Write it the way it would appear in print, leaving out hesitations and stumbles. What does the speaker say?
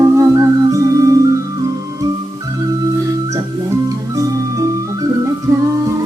จบแล้วค่ะ ขอบคุณนะคะ